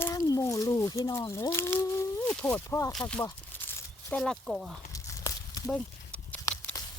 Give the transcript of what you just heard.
งหมู่ลู่พี่น้องเอ้ยโพดพ่อคักบ่ แต่ละก่อ เบิ่ง